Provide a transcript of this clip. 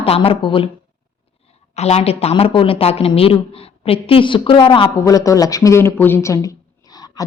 తామర పువ్వులు. అలాంటి తామర పువ్వులను తాకిన మీరు ప్రతి శుక్రవారం ఆ పువ్వులతో లక్ష్మీదేవిని పూజించండి.